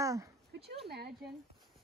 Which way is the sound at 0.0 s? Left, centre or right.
Centre.